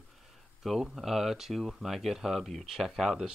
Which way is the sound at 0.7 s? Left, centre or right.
Centre.